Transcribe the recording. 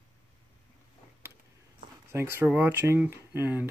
Thanks for watching, and